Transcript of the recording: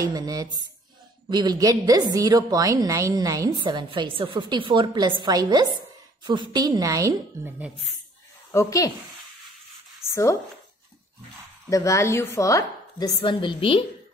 Minutes. We will get this 0.9975. So 54 plus 5 is 59 minutes. Okay. So the value for this one will be